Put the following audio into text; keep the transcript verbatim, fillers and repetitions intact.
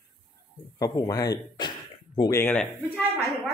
เขาผูกมาให้ ผูกเองนั่นแหละ ไม่ใช่หมายถึงว่า